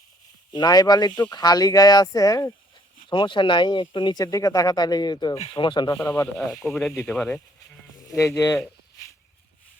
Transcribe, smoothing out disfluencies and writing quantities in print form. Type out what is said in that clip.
নাইবাল একটু খালি গায়ে আছে, সমস্যা নাই, একটু নিচের দিকে তাকা তাহলে তো সমস্যা না, তাছাড়া আবার কপিরাইট দিতে পারে। এই যে।